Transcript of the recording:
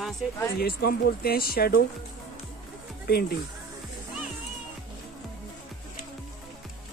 यहाँ से ये इसको हम बोलते हैं शेडो पेंटिंग।